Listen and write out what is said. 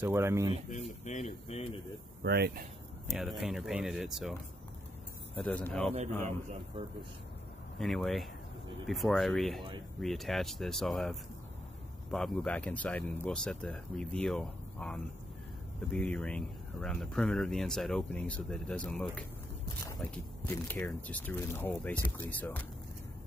So what I mean, Then the painter painted it. Right? Yeah, the painter painted it, so that doesn't help. Maybe that was on purpose. Anyway, before I reattach this, I'll have Bob go back inside and we'll set the reveal on the beauty ring around the perimeter of the inside opening so that it doesn't look like he didn't care and just threw it in the hole, basically. So.